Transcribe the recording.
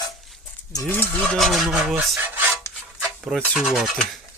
І буде воно у вас працювати.